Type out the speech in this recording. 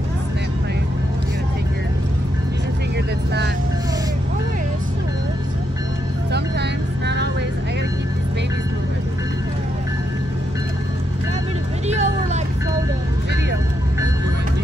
Snap point. You're gonna use your finger that's not. Oh wait, it still works. Sometimes, not always. I gotta keep these babies moving. You want me to video or like photos? Video.